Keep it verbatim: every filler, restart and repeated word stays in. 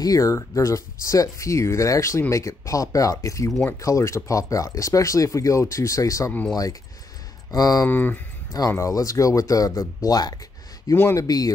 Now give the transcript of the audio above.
Here, there's a set few that actually make it pop out if you want colors to pop out, especially if we go to, say, something like, um, I don't know, let's go with the, the black. You want it to be